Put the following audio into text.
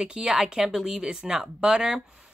I can't believe it's not butter.